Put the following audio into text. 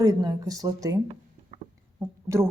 Хлоридної кислоти.